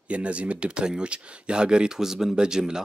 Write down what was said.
የእነዚህ ምድብተኞች የሀገሪቱ ሕዝብን በጅምላ